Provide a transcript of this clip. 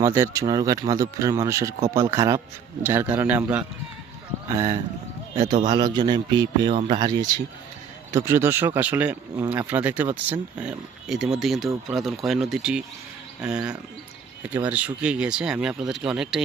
আমাদের চুনারুঘাট মাধবপুরের মানুষের কপাল খারাপ, যার কারণে আমরা এত ভালো একজন এমপি পেয়েও আমরা হারিয়েছি। তো প্রিয় দর্শক, আসলে আপনারা দেখতে পাচ্ছেন ইতিমধ্যে কিন্তু পুরাতন খোয়াই নদীটি একেবারে শুকিয়ে গিয়েছে। আমি আপনাদেরকে অনেকটাই।